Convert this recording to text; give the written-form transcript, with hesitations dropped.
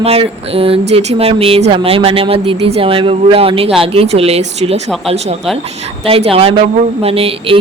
আমার জেঠিমার মেয়ে জামাই মানে আমার দিদি জামাইবাবুরা অনেক আগেই চলে এসেছিলো সকাল সকাল, তাই জামাইবাবুর মানে এই।